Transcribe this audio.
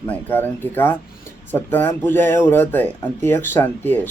नाही. कारण की का, सत्यनारायण पूजा हे व्रत आहे आणि ती एक शांती आहे.